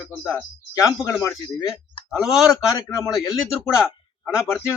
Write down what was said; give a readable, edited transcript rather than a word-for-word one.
ಅಂತ ಕ್ಯಾಂಪ್ಗಳು ಮಾಡಿಸಿದೀವಿ. ಹಲವಾರು ಕಾರ್ಯಕ್ರಮಗಳು ಎಲ್ಲಿದ್ರು ಕೂಡ ಹಣ ಬರ್ತೀವಿ.